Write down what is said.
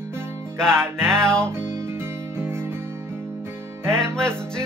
Got now. And listen to